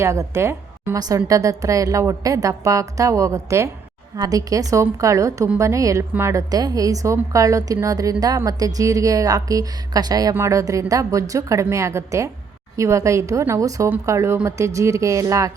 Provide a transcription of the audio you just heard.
ಆಗುತ್ತೆ. ನಮ್ಮ ಸೊಂಟದ ಹತ್ರ ಎಲ್ಲ ಹೊಟ್ಟೆ ದಪ್ಪ ಆಗ್ತಾ ಹೋಗುತ್ತೆ. ಅದಕ್ಕೆ ಸೋಂಪು ಕಾಳು ತುಂಬಾ ಎಲ್ಪ್ ಮಾಡುತ್ತೆ. ಈ ಸೋಂಪು ಕಾಳು ತಿನ್ನೋದ್ರಿಂದ ಮತ್ತು ಜೀರಿಗೆ ಹಾಕಿ ಕಷಾಯ ಮಾಡೋದ್ರಿಂದ ಬೊಜ್ಜು ಕಡಿಮೆ ಆಗುತ್ತೆ. ಇವಾಗ ಇದು ನಾವು ಸೋಂಪು ಕಾಳು ಮತ್ತು ಜೀರಿಗೆ ಎಲ್ಲ ಹಾಕಿ.